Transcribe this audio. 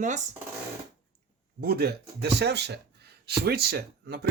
Нас буде дешевше, швидше, наприклад.